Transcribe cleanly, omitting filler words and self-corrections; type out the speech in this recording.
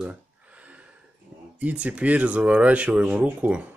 И теперь заворачиваем руку.